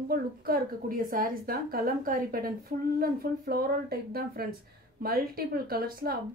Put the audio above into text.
ரொம்ப லுக்காக இருக்கக்கூடிய சாரீஸ் தான். Kalamkari pattern full and full floral type தான் ஃப்ரெண்ட்ஸ். மல்டிபிள் கலர்ஸில்.